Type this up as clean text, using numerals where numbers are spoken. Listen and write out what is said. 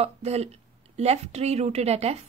The left tree rooted at F.